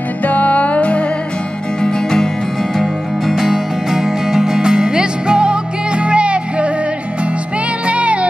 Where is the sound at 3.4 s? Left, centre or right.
Centre; by 6.7 s right.